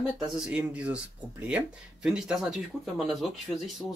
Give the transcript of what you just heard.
Das ist eben dieses Problem. Finde ich das natürlich gut, wenn man das wirklich für sich so